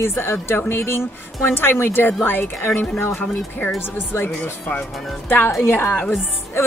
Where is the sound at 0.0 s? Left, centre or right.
Left.